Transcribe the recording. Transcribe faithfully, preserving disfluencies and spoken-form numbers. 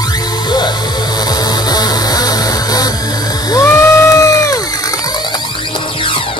Good.